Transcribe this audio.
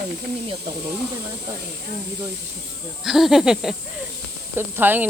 손님이었다고 너무 힘들만 했다고 위로해 주셨어요. 그래도 다행히.